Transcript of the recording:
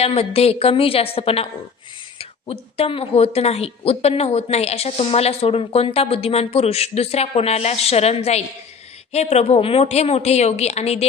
मध्ये कमी जास्तपणा उत्पन्न होत नाही अशा तुम्हाला सोडून कोणता बुद्धिमान पुरुष दुसऱ्या कोणाला शरण जाईल? हे प्रभो, मोठे मोठे योगी आणि देव.